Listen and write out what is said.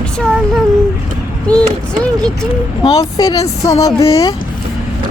Sorun için gittim. Aferin sana be.